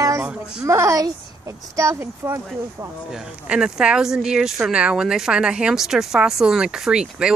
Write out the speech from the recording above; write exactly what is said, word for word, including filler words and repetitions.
With mud and stuff and formed to a fossil. Yeah. And a thousand years from now, when they find a hamster fossil in the creek, they